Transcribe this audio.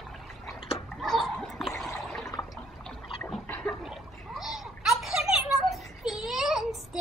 I couldn't really stand.